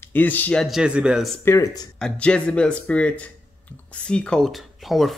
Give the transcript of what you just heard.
Is she a Jezebel spirit? A Jezebel spirit seek out powerful.